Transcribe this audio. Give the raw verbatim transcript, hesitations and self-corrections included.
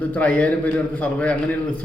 ഇത്ര അയ്യായിരം പേര് നടത്തിയ സർവേ, അങ്ങനെ ഒരു.